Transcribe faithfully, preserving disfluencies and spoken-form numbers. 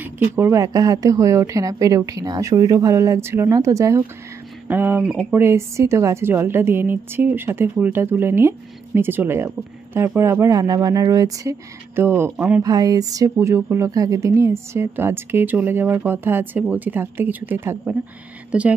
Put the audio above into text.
কী করবো, একা হাতে হয়ে ওঠে না, পেরে উঠি না, আর শরীরও ভালো লাগছিলো না। তো যাই হোক, ওপরে এসেছি, তো গাছে জলটা দিয়ে নিচ্ছি, সাথে ফুলটা তুলে নিয়ে নিচে চলে যাব। তারপর আবার রান্নাবান্না রয়েছে। তো আমার ভাই এসছে পুজো উপলক্ষে, আগের দিনই এসছে, তো আজকেই চলে যাওয়ার কথা আছে, বলছি থাকতে, কিছুতেই থাকবে না। তো যাই।